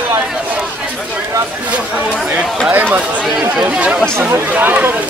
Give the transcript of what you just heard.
აი მას.